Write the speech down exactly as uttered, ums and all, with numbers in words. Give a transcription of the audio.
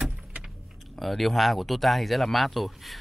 Ờ, điều hòa của Toyota thì rất là mát rồi.